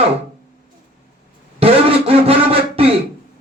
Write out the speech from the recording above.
దేవుని కృపను బట్టి.